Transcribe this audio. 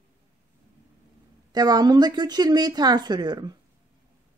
Devamındaki 3 ilmeği ters örüyorum.